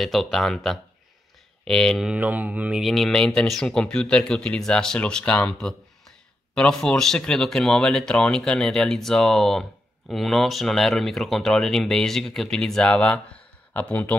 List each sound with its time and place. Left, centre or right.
0.0 s speech: centre
2.0 s speech: centre
2.8 s speech: centre
13.7 s speech: left